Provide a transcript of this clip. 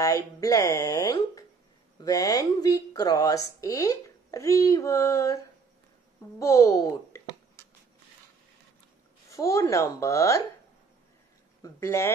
Blank when we cross a river. Boat. 4 number. Blank.